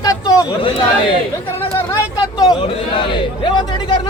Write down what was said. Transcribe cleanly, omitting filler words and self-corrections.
నాయకత్వం, శంకరన్న గారి నాయకత్వం, రేవంత్ రెడ్డి గారి.